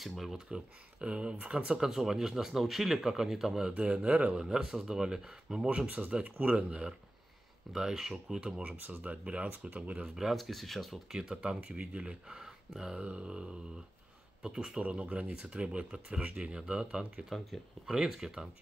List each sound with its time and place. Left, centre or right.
0.0 s speech: centre
1.0 s speech: centre
3.7 s speech: right
4.3 s speech: centre
6.2 s speech: right
7.7 s speech: centre
8.7 s speech: right
10.3 s speech: centre
11.1 s speech: centre
14.8 s speech: right
17.3 s speech: centre